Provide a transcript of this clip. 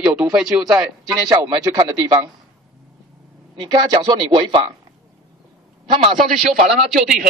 有毒废弃物在今天下午我们去看的地方，你跟他讲说你违法，他马上去修法，让他就地。